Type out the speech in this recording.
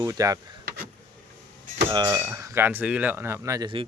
ดูจาก การซื้อแล้วนะครับ น่าจะซื้อ